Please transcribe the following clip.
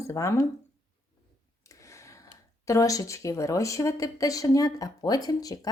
З вами трошечки вирощувати пташенят, а потім чекати.